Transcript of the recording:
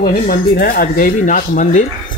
वही मंदिर है अजगैबीनाथ मंदिर।